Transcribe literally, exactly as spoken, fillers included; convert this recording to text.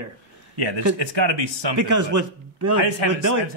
Yeah, it's got to be something. Because with Billy, I just haven't, with Billy, I just